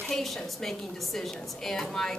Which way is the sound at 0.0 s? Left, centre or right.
Centre.